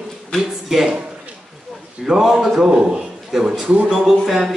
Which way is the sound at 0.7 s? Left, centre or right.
Centre.